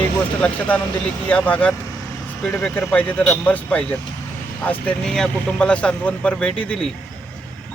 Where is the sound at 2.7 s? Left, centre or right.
Left.